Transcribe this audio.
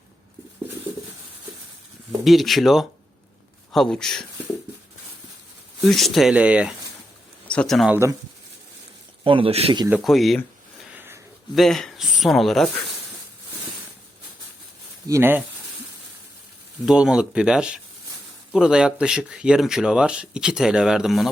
1 kilo havuç 3 TL'ye satın aldım. Onu da şu şekilde koyayım. Ve son olarak yine dolmalık biber. Burada yaklaşık yarım kilo var. 2 TL verdim buna.